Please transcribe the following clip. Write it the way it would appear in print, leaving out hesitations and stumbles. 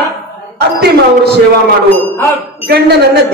ಅತ್ತಿ ಮಾವರು ಸೇವಾ ಮಾಡು, ಗಂಡನನ್ನ.